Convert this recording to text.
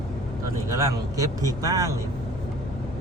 ตอนนี้กำลังเก็บพริกบ้างนี่